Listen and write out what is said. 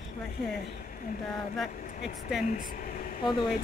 Right here, and that extends all the way.